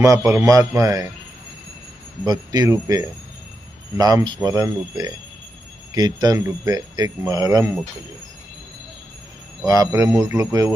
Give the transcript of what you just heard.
એમાં પરમાત્માએ ભક્તિ રૂપે, નામ સ્મરણ રૂપે, કીર્તન રૂપે એક મહરમ મોકલ્યો છે. હવે આપણે મૂર્ખ લોકો એવું.